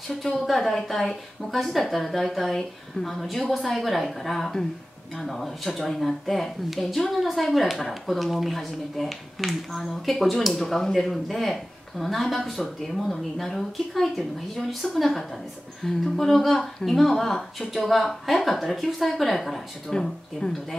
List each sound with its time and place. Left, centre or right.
0.1 s a woman's voice: centre
19.9 s speech: centre